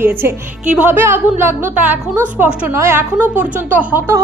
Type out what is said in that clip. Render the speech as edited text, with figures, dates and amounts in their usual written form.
দিয়েছে। কিভাবে আগুন লাগলো তা এখনো স্পষ্ট নয়। এখনো পর্যন্ত হতাহত।